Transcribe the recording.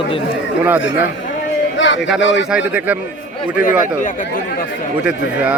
15 দিন না? এখানে ওই সাইডে দেখলাম উঠে বিবাহ উঠে।